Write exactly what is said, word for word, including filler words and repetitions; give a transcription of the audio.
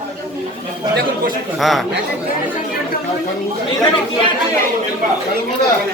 হ্যাঁ।